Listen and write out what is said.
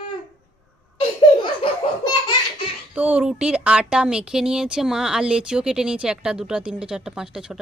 তো রুটির আটা মেখে নিয়েছে মা, আর লেচিও কেটে নিয়েছে, একটা দুটো তিনটে চারটে পাঁচটা ছটা।